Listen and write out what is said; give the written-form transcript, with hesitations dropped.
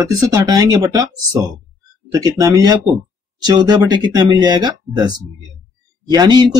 प्रतिशत हटाएंगे बटा 100, तो कितना मिल जाएगा आपको 14 बटे कितना मिल जाएगा 10 मिल गया। यानी इनको।